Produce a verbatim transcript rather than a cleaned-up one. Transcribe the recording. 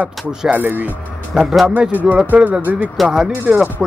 خوشحاله وي. دا ډرامه چې جوړه کړې ده، د دې کهاني ډېره ښکلې.